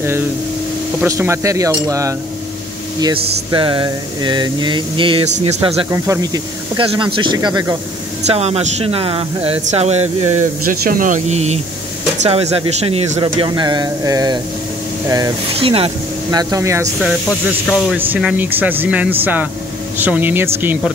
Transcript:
Po prostu materiał nie sprawdza conformity. Pokażę Wam coś ciekawego. Cała maszyna, całe wrzeciono i całe zawieszenie jest zrobione w Chinach, natomiast podzespoły Sinamixa, Siemensa są niemieckie, importowane.